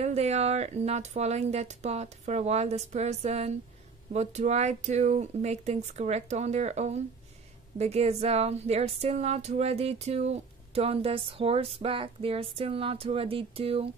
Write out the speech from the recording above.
They are not following that path. For a while, this person will try to make things correct on their own, because they are still not ready to turn this horse back. They are still not ready to